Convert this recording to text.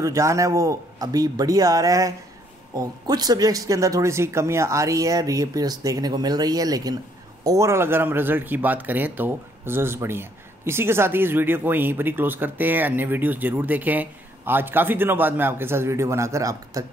रुझान है वो अभी बढ़िया आ रहा है और कुछ सब्जेक्ट्स के अंदर थोड़ी सी कमियां आ रही है, रीअपीयरेंस देखने को मिल रही है, लेकिन ओवरऑल अगर हम रिजल्ट की बात करें तो रिजल्ट्स बढ़िया हैं। इसी के साथ ही इस वीडियो को यहीं पर ही क्लोज करते हैं। अन्य वीडियोस जरूर देखें। आज काफ़ी दिनों बाद मैं आपके साथ वीडियो बनाकर आप तक।